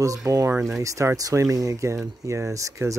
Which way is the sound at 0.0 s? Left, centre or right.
Right.